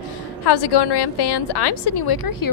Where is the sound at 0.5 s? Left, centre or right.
Left.